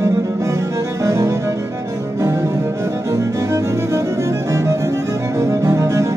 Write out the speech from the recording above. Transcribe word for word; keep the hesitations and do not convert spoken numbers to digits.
(no speech)